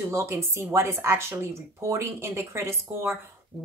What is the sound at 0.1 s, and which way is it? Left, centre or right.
Speech, right.